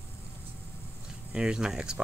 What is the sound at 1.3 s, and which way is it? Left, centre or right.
Speech, centre.